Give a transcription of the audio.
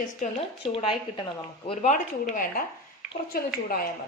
Just ഒന്ന് ചൂടായി കിട്ടണം നമുക്ക്. ഒരുപാട് ചൂട് വേണ്ട, കുറച്ചൊന്ന് ചൂടായാൽ മതി.